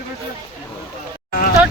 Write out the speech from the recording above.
তো।